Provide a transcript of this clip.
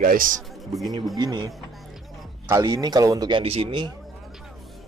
Guys, begini-begini. Kali ini kalau untuk yang di sini.